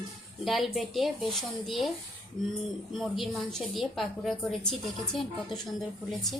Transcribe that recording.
ডাল বেটে বেসন দিয়ে মুরগির মাংস দিয়ে পাকুড়া করেছি, দেখেছেন কত সুন্দর ফুলেছে।